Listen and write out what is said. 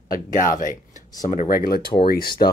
Agave. Some of the regulatory stuff.